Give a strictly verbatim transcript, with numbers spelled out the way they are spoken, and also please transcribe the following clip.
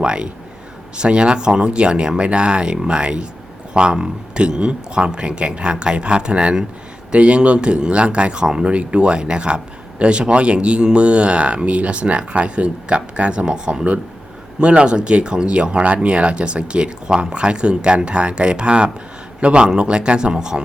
ไหว สัญลักษณ์ของนกเหยี่ยวเนี่ยไม่ได้หมายความถึงความแข็งแกร่งทางกายภาพเท่านั้น แต่ยังรวมถึงร่างกายของมนุษย์อีกด้วยนะครับ โดยเฉพาะอย่างยิ่งเมื่อมีลักษณะคล้ายคลึงกับก้านสมองของมนุษย์ เมื่อเราสังเกตของเหยี่ยวฮอรัสเนี่ยเราจะสังเกตความคล้ายคลึงกันทางกายภาพ ระหว่างนกและก้านสมองของ